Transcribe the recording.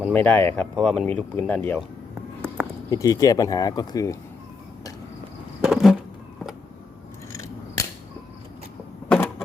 มันไม่ได้ครับ เพราะว่ามันมีลูกปืนด้านเดียว วิธีแก้ปัญหาก็คือ